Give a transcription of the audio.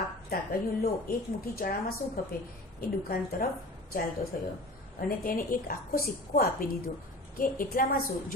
આપતા કહ્યું, "લો, એક મુઠ્ઠી ચણામાં શું ખપે?" એ દુકાન તરફ ચાલતો થયો અને તેણે એક આખો સિક્કો આપી દીધો કે એટલામાં શું?